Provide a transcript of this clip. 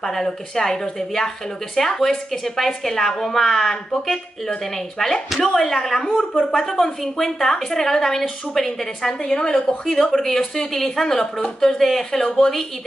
Para lo que sea, iros de viaje, lo que sea, pues que sepáis que la Woman Pocket lo tenéis, ¿vale? Luego en la Glamour por 4,50, este regalo también es súper interesante. Yo no me lo he cogido porque yo estoy utilizando los productos de Hello Body y